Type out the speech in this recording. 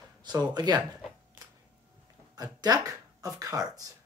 So again, a deck of cards.